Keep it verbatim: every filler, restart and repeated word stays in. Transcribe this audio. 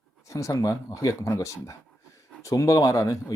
상상만 하게끔 하는 것입니다. 존버가 말하는.